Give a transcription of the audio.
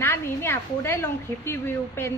หน้านี้เนี่ยปูได้ลงคลิปรีวิวเป็น